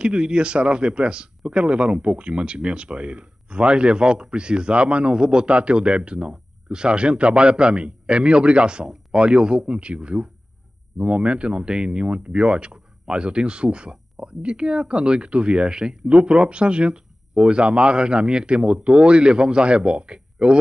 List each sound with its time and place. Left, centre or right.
0.0 s speech: right